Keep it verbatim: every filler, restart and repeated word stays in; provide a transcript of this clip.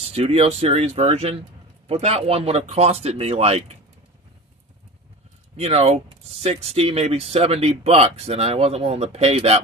Studio Series version, but that one would have costed me like, you know, sixty, maybe seventy bucks, and I wasn't willing to pay that.